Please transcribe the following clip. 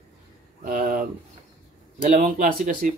Dalawang klase kasi.